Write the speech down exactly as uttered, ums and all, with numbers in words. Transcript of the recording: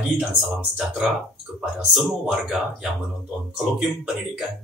Pagi dan salam sejahtera kepada semua warga yang menonton Kolokium Pendidikan.